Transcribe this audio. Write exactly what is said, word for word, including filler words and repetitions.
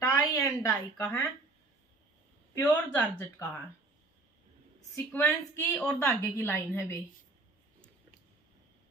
Tie and die का है, pure georgette का है, सीक्वेंस की और धागे की लाइन है वे।